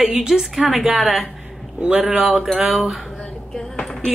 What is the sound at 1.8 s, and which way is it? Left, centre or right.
Speech, centre.